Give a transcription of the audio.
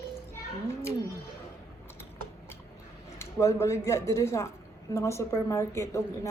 Well, baligya diri sa mga supermarket og.